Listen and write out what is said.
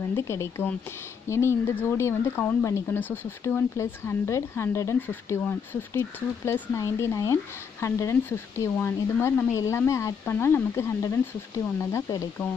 வந்து கிடைக்கும். இனி இந்த ஜோடியை வந்து கவுண்ட் பண்ணிக்கணும். So 51 plus 100, 151, 52 plus 99, 151. இது மாதிரி நம்ம எல்லாமே ஆட் பண்ணால் நமக்கு 151 தான் கிடைக்கும்.